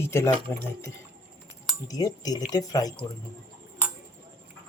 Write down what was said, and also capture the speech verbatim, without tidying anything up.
দিতে লাগবে না এতে, দিয়ে তেলেতে ফ্রাই করে নেব।